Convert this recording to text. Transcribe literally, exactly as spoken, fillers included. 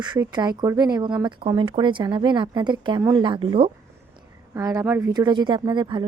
অবশ্যই ট্রাই করবেন এবং আমাকে কমেন্ট করে জানাবেন আপনাদের কেমন লাগলো। আর আমার ভিডিওটা যদি আপনাদের ভালো।